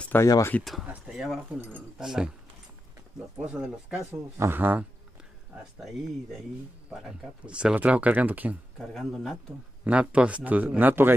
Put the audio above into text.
Hasta allá abajito. Hasta allá abajo está la poza de los casos. Ajá. Hasta ahí, de ahí para acá, pues. ¿Se la trajo cargando quién? Cargando Nato. Nato, Nato.